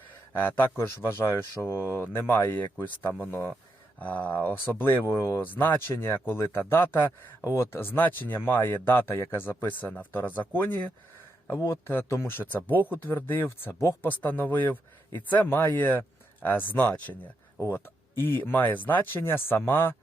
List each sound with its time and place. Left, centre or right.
0.3 s speech: left
11.6 s speech: left
17.6 s speech: left